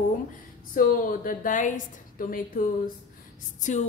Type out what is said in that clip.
So the diced tomatoes stew.